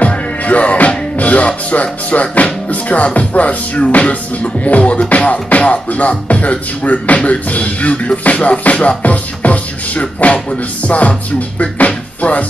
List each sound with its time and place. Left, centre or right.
0.0 s music: left